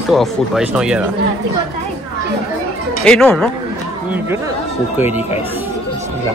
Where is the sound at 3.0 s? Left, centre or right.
Centre.